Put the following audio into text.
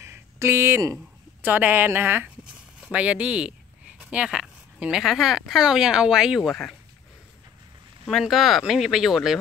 กรีนจอแดนนะคะ บายาดี้ เนี่ยค่ะ เห็นไหมคะถ้าเรายังเอาไว้อยู่อะค่ะ มันก็ไม่มีประโยชน์เลย